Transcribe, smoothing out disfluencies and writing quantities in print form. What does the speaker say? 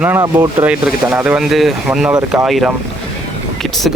Banana boat right இருக்குது தானே, அது வந்து 1 ஹவருக்கு 1000, கிட்ஸுக்கு.